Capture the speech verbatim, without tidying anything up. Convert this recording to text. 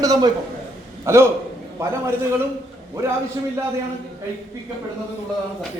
സംഭവം ഇപ്പം. ഹലോ, പല മരുന്നുകളും ഒരാവശ്യമില്ലാതെയാണ് കഴിപ്പിക്കപ്പെടുന്നത് എന്നുള്ളതാണ് സത്യം.